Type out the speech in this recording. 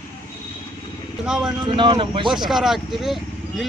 ಚುನಾವಣೆ ಬಹಿಷ್ಕಾರ ಆಗ್ತೀವಿ.